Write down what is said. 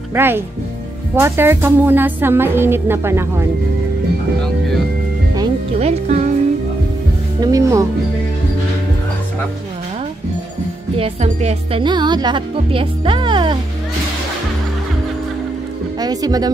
Bray, water ka muna sa mainit na panahon. Thank you. Thank you. Welcome. Inumin mo. Sarap. Wow. Piyestang piyesta na, oh. Lahat po piyesta. Ay, si Madam.